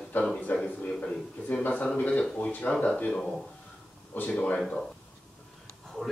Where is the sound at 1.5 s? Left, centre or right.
Left.